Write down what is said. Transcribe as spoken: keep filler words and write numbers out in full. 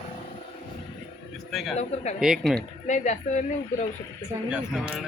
दिसतंय का? लवकर काढा. एक मिनिट. नाही, जास्त वेळ नाही उभं राहू शकत. जास्त वेळ.